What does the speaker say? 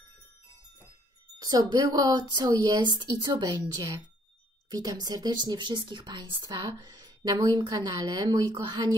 Co było, co jest i co będzie. Witam serdecznie wszystkich Państwa na moim kanale. Moi kochani,